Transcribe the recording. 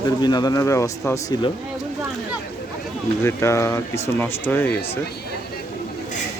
বিনোদনের ব্যবস্থাও ছিল, যেটা কিছু নষ্ট হয়ে গেছে।